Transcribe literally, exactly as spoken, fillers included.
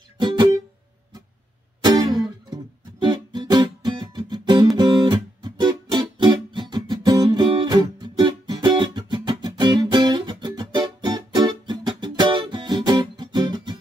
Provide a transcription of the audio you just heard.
(no speech)